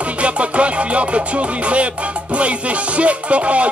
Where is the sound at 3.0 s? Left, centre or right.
Right.